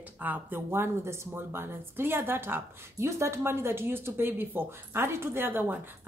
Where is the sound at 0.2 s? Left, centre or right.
Right.